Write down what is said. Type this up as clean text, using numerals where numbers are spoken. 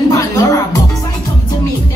Pandora box. I come to make.